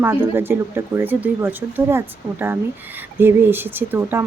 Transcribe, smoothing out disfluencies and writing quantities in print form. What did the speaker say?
মা দুর্গার যে লুকটা করেছে 2 বছর ধরে আজ ওটা আমি ভেবে এসেছি, তো ওটা।